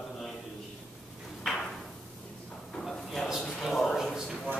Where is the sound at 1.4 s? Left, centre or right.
Centre.